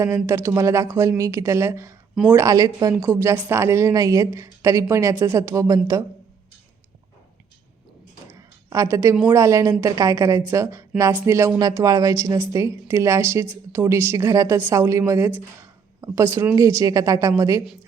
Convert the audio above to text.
नंतर तुम्हाला दाखवल मी की त्याला मोड आलेत, पण खूप जास्त आलेले नाही आहेत, तरी पण याचं सत्व बनतं. आता ते मोड आल्यानंतर काय करायचं, नाचणीला उन्हात वाळवायची नसते, तिला अशीच थोडीशी घरातच सावलीमध्येच पसरून घ्यायची एका ताटामध्ये.